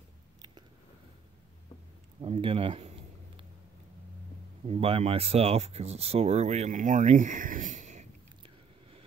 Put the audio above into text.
I'm gonna by myself because it's so early in the morning.